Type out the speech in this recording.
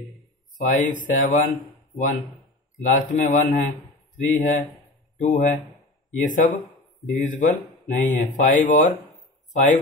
5 7 1, last में 1 है, 3 है, 2 है, ये सब डिविजिबल नहीं है। 5 और 5।